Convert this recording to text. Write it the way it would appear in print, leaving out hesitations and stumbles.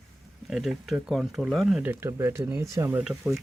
এটা একটা কন্ট্রোলার, এটা একটা ব্যাটারি নিয়েছি, আমরা এটা।